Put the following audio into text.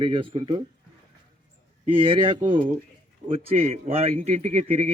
తెలియజేసుకుంటూ ఈ ఏరియాకు వచ్చి ఇంటింటికి తిరిగి.